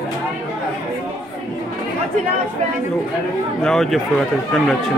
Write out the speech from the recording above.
Jó, ne adja föl, hát ezt nem lehet csinálni.